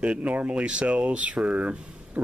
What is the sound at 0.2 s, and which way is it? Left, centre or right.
Speech, right.